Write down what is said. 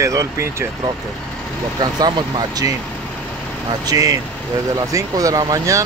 Quedó el pinche troque. Lo cansamos machín. Machín. Desde las 5 de la mañana.